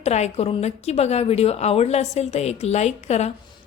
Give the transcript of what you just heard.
Try करून नक्की बघा. व्हिडिओ आवडला असेल तर एक लाईक करा.